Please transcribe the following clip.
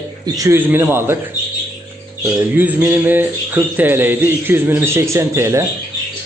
200 milim aldık. 100 milimi 40 TL idi. 200 milimi 80 TL.